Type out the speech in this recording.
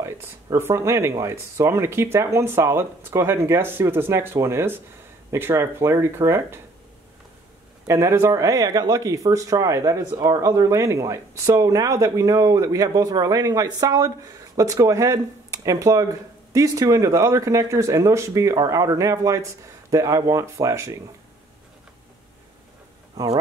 Lights, or front landing lights. So I'm going to keep that one solid. Let's go ahead and guess, see what this next one is. Make sure I have polarity correct. And that is our, hey, I got lucky, first try. That is our other landing light. So now that we know that we have both of our landing lights solid, let's go ahead and plug these two into the other connectors, and those should be our outer nav lights that I want flashing. All